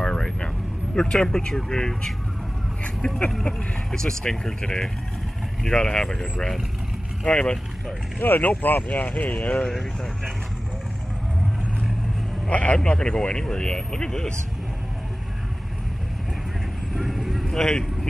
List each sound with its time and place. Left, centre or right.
0.0 s vehicle: centre
0.9 s speech: centre
3.4 s speech: centre
8.2 s speech: left
9.7 s speech: centre
12.4 s speech: left
16.9 s vehicle: centre
17.6 s speech: centre